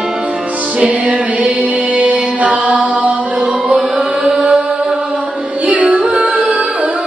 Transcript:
Sharing all the world. You.